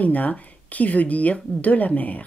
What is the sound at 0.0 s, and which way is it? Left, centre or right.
Speech, left.